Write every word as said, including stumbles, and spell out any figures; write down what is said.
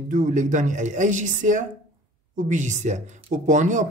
دو لێکدانی A، A ژی سێ و B ژی سێ و پانیا.